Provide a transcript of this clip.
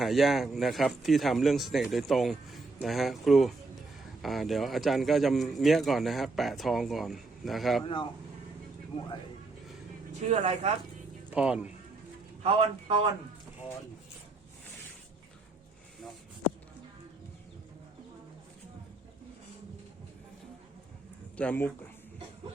หายากนะครับ ที่ทำเรื่องเสน่ห์โดยตรงนะฮะครู เดี๋ยวอาจารย์ก็จะเมี้ยก่อนนะฮะแปะทองก่อนนะครับ ชื่ออะไรครับ พร พรพร พร จามุก